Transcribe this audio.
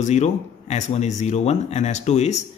0, S1 is 0 1 and S2 is